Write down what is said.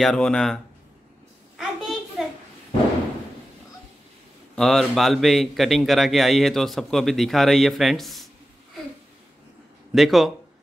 तैयार होना। आप देख सकते। और बाल भी कटिंग करा के आई है तो सबको अभी दिखा रही है फ्रेंड्स। देखो।